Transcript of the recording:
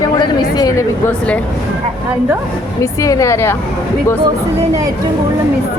ഏറ്റവും കൂടുതൽ മിസ് ചെയ്യുന്നത് ബിഗ് ബോസിലെ? എന്തോ? മിസ് ചെയ്യുന്ന ആരാ? ബിഗ് ബോസിൽ ഞാൻ ഏറ്റവും കൂടുതൽ മിസ്